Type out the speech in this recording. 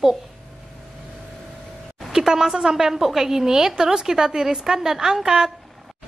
Empuk. Kita masak sampai empuk kayak gini, terus kita tiriskan dan angkat.